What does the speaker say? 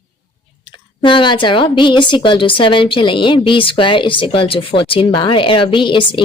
ငါကကြတော့ b is equal to 7ဖြစ်လျင် b square is equal to 14ပါတဲ့။အဲ့တော့ b is